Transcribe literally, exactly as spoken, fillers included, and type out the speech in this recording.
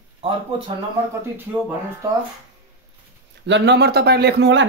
अर्को छ नम्बर कति थियो भन्नुहोस् त। ल नम्बर तपाईँ लेख्नु होला।